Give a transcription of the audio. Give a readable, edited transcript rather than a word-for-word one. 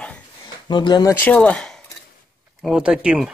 Но для начала вот таким.